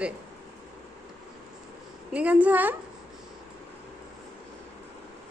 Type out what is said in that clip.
निकान्छ।